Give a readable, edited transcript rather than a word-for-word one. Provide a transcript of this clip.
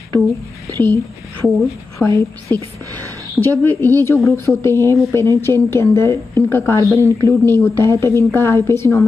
2 3 4 5 6। जब ये जो ग्रुप्स होते हैं वो पेरेंट चेन के अंदर इनका कार्बन इंक्लूड नहीं होता है तब इनका आईयूपीएसी।